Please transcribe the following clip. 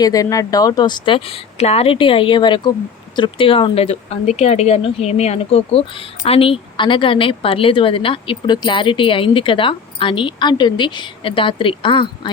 ఏదైనా డౌట్ వస్తే క్లారిటీ అయ్యే వరకు తృప్తిగా ఉండదు, అందుకే అడిగాను, ఏమీ అనుకోకు అని అనగానే పర్లేదు వదిన, ఇప్పుడు క్లారిటీ అయింది కదా అని అంటుంది దాత్రి.